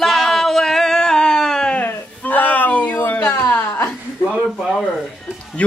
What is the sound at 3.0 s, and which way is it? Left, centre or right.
Speech, left.